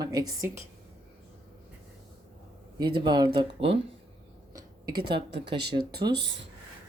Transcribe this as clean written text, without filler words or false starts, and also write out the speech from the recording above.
Eksik. 7 bardak un, 2 tatlı kaşığı tuz.